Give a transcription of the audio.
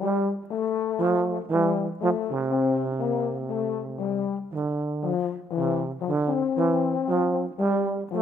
(no speech)